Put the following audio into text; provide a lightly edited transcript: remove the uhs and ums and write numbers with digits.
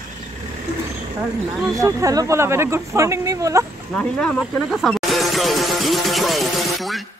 Hello बोला मैंने, good morning नहीं बोला। নাহিলে আমাক কেনেকৈ চাব? Let's go, lose control. Three.